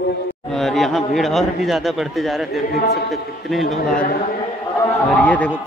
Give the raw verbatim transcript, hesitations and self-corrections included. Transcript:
और यहाँ भीड़ और भी ज़्यादा बढ़ते जा रहा है, देख सकते हो कितने लोग आ रहे हैं। और ये देखो।